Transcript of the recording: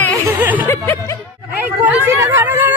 এই কলসিটা ধরো ধরো।